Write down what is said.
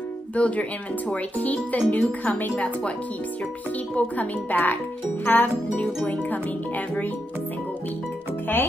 Build your inventory. Keep the new coming. That's what keeps your people coming back. Have new bling coming every single week, okay?